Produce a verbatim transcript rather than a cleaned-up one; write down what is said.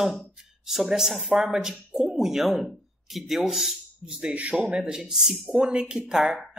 Sobre essa forma de comunhão que Deus nos deixou, né, da gente se conectar.